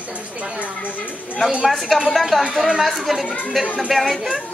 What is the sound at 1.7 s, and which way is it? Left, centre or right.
Speech, centre.